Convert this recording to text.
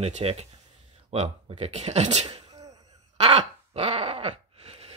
Lunatic. Well, like a cat. Ah! Ah!